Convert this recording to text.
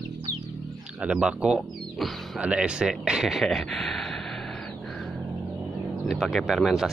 Ada bako, ada ese. Dipakai fermentasi.